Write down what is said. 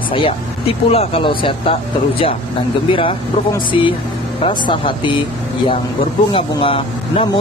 saya. Tipulah kalau saya tak teruja dan gembira berkongsi rasa hati yang berbunga-bunga. Namun